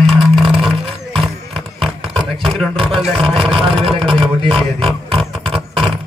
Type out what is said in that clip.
లక్షకి 2 రూపాయలు లేక 24,000 కదా వడ్డీ అయ్యేది.